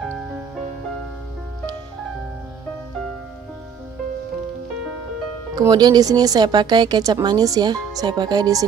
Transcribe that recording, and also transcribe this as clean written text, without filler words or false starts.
Kemudian di sini saya pakai kecap manis ya. Saya pakai di sini.